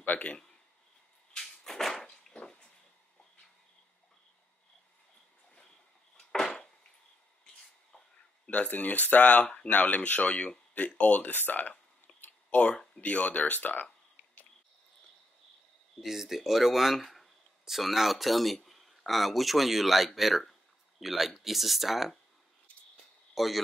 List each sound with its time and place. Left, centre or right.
0.0 s a man's voice: left
1.4 s a sound: centre
6.1 s a sound: centre
8.5 s speech: left
12.1 s whispering: centre
12.4 s a sound: left
13.0 s speech: left
16.0 s speech: centre
23.3 s speech: centre